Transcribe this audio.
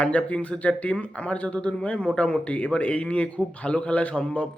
পাঞ্জাব কিংসের যা টিম, আমার যতদূর মনে হয় মোটামুটি। এবার এই নিয়ে খুব ভালো খেলা সম্ভব।